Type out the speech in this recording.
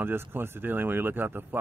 Just coincidentally, when you look out the